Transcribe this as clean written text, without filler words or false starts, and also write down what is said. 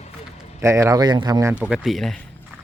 แต่เราก็ยังทำงานปกตินะ